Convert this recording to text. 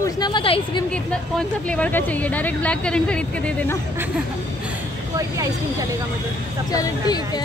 पूछना मत आइसक्रीम कितना कौन सा फ्लेवर का चाहिए, direct black currant खरीद के दे देना। कोई भी आइसक्रीम चलेगा मुझे। चलो ठीक है।